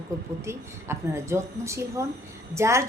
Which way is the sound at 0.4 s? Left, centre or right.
Centre.